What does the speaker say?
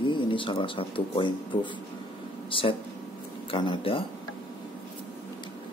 Ini salah satu coin proof set Kanada.